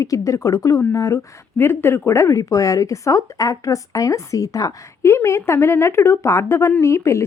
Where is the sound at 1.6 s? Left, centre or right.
Left.